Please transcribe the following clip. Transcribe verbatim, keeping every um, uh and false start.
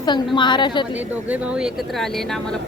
महाराष्ट्रातले दोघे भाऊ एकत्र आले ना आम्हाला.